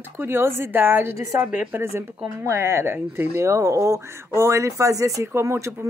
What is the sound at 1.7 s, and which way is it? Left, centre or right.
Speech, right.